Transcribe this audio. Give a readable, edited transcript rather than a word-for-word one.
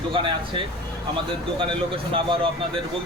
দোকানে আছে। আমাদের দোকানের লোকেশন আবারও আপনাদের।